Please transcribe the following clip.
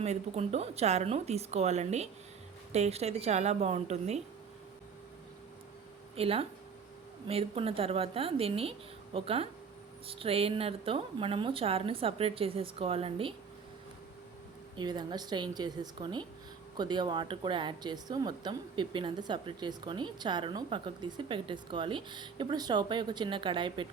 మెదుపుకుంటూ చారును తీసుకోవాలండి. టేస్ట్ అయితే చాలా బాగుంటుంది. ఇలా మెదుపుకున్న తర్వాత దీన్ని ఒక స్ట్రెయినర్తో మనము చారుని సపరేట్ చేసేసుకోవాలండి. ఈ విధంగా స్ట్రెయిన్ చేసేసుకొని కొద్దిగా వాటర్ కూడా యాడ్ చేస్తూ మొత్తం పిప్పినంత సపరేట్ చేసుకొని చారును పక్కకు తీసి పెట్టేసుకోవాలి. ఇప్పుడు స్టవ్ పై ఒక చిన్న కడాయి.